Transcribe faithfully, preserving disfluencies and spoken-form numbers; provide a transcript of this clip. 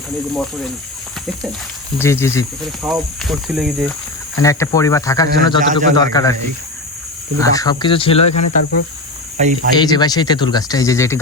এখানে এই যে মটরের দেখছেন? জি জি জি। এখানে সব করছিল এই যে মানে একটা পরিবার থাকার জন্য যতটুকু হ্যাঁ, যা যা লাগে, দরকার আর কি। কিন্তু আর সবকিছু ছিল এখানে। তারপর ভাই এই যে ভাই সেই তেঁতুল গাছটা, এই যে যেটি।